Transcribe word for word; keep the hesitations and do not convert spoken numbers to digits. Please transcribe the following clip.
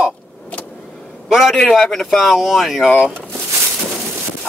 But I did happen to find one, y'all.